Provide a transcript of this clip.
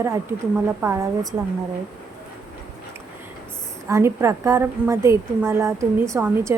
अटी तुम्हाला पाळाव्याच लागणार आहेत. आणि प्रकारमध्ये तुम्ही स्वामी.